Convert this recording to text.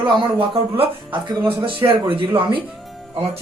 আমার ওয়ার্কআউটগুলো আজকে তোমার সাথে শেয়ার করি, যেগুলো আমি আমার।